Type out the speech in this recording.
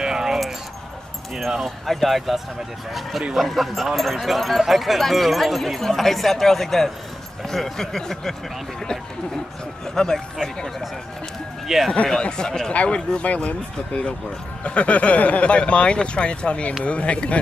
You know. I died last time I did that. But he won't, because Andre's gonna do I couldn't move. I sat there, I was like that. I'm like, Yeah, really. I would move my limbs, but they don't work. My mind was trying to tell me to move, and I couldn't.